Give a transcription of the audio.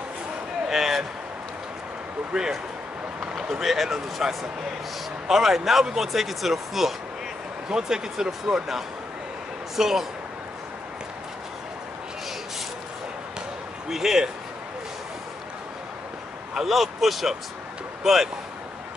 And the rear end of the tricep. All right, now we're gonna take it to the floor. We're gonna take it to the floor now. So we here. I love push-ups, but